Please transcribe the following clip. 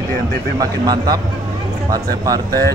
Di NTB makin mantap, partai-partai.